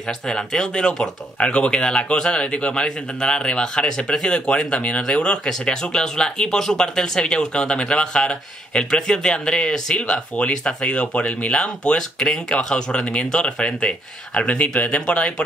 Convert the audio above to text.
A este delantero del Oporto. A ver cómo queda la cosa, el Atlético de Madrid intentará rebajar ese precio de 40 millones de euros, que sería su cláusula, y por su parte el Sevilla buscando también rebajar el precio de Andrés Silva, futbolista cedido por el Milán, pues creen que ha bajado su rendimiento referente al principio de temporada y por